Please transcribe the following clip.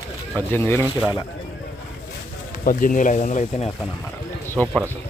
18,000 నుంచి రాలే. 18,500 అయితేనే వేస్తానన్నారు. సూపర్ అసలు.